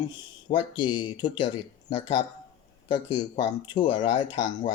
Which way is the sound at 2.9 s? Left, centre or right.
Centre.